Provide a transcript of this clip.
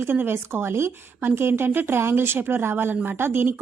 కింద వేసుకోవాలి. మనకి ఏంటంటే ట్రయాంగిల్ షేప్లో రావాలన్నమాట. దీనికి.